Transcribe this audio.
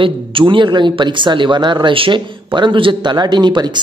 Junior ક્લર્કની પરીક્ષા લેવાનાર રહેશે, પરંતુ જે તલાટીની પરીક્ષા.